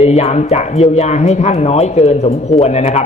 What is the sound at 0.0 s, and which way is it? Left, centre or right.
A man's voice, left.